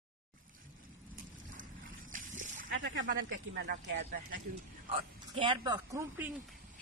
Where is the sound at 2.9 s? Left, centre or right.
Right.